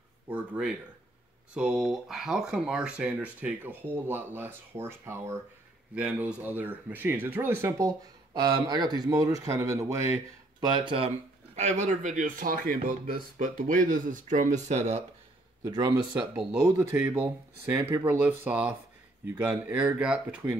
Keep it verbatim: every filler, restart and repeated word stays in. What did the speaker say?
or greater. So how come our sanders take a whole lot less horsepower than those other machines? It's really simple. Um, I got these motors kind of in the way, but um, I have other videos talking about this, but the way that this drum is set up, the drum is set below the table, sandpaper lifts off, you've got an air gap between